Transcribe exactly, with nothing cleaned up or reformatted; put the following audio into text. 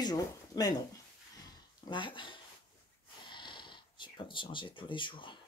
Jours, mais non. Là, je peux changer tous les jours.